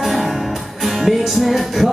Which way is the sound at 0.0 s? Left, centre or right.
Centre.